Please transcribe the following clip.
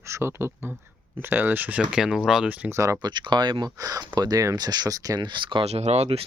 Що тут у нас? Ну, це я лише все кинув градусник, зараз почекаємо, подивимося, що скаже градусник.